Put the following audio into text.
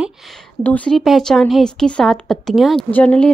दूसरी पहचान है इसकी 7 पत्तियां। जनरली।